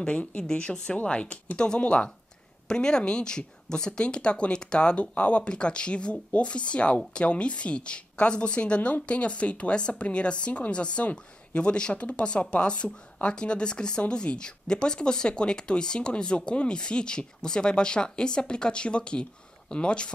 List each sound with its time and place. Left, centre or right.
0.0 s a woman's voice: left